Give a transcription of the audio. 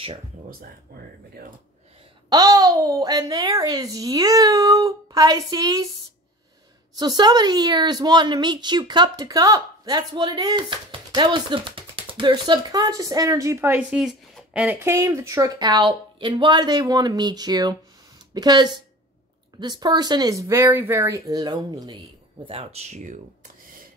Sure. What was that? Where did we go? Oh, and there is you, Pisces. So somebody here is wanting to meet you cup to cup. That's what it is. That was their subconscious energy, Pisces. And it came the trick out. And why do they want to meet you? Because this person is very, very lonely without you.